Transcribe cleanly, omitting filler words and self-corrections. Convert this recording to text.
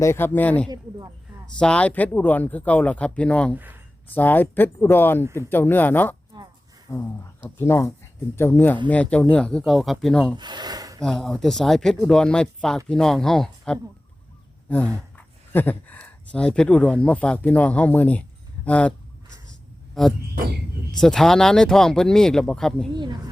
ได้ครับแม่นี่ เพชรอุดรค่ะ สายเพชรอุดรคือเก่าล่ะครับ พี่น้อง สายเพชรอุดรเป็นเจ้าเนื้อเนาะ ค่ะ ครับพี่น้องเป็นเจ้าเนื้อแม่เจ้าเนื้อคือเก่าครับพี่น้องเอาแต่สายเพชรอุดรมาฝากพี่น้องเฮาครับ สายเพชรอุดรมาฝากพี่น้องเฮามื้อนี้สถานะในท้องเพิ่นมีอีกแล้วบ่ครับนี่ นี่นะ